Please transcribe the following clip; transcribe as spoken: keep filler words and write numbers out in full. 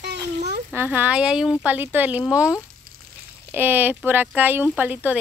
Limón. Ajá, ahí hay un palito de limón. Eh, por acá hay un palito de